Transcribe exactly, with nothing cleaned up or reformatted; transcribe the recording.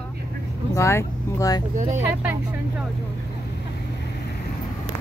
唔該唔該。拍半身照就是。